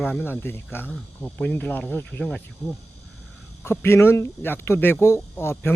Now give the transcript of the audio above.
하면 안 되니까 그거 본인들 알아서 조정하시고, 커피는 약도 되고 병.